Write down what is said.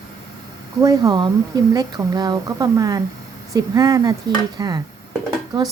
กล้วยหอมพิมพ์เล็กของเราก็ประมาณ 15 นาทีค่ะ ก็